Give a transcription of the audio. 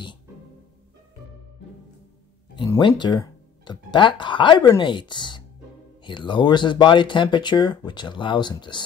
In winter, the bat hibernates. He lowers his body temperature, which allows him to